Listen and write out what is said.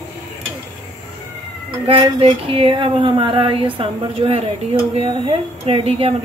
Guys देखिए अब हमारा ये सांभर जो है रेडी हो गया है। रेडी क्या मतलब।